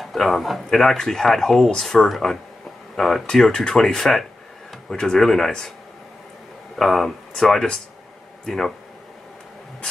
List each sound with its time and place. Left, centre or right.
0.0 s a man's voice: centre
6.8 s speech: centre